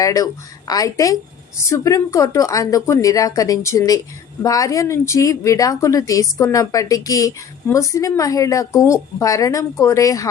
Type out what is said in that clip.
అయితే సుప్రీంకోర్టు అందుకు నిరాకరించింది. భార్య నుంచి విడాకులు తీసుకున్నప్పటికీ ముస్లిం మహిళకు భరణం కోరే